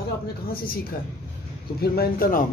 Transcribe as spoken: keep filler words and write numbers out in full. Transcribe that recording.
आपने कहाँ से सीखा है? तो फिर मैं इनका नाम।